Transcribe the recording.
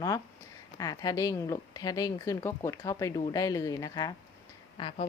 เนาะ ถ้าเด้งขึ้นก็กดเข้าไปดูได้เลยนะคะ เพราะ